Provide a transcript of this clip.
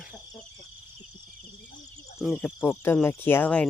นี่ก็ปลูกต้นมะเขือไว้